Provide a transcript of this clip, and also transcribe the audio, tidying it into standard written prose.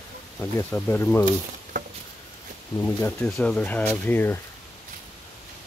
I guess I better move. And then we got this other hive here.